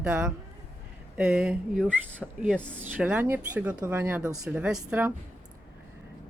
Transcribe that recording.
Już jest strzelanie, przygotowania do Sylwestra.